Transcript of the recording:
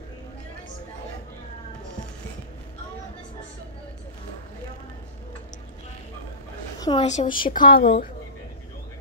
He was in Chicago.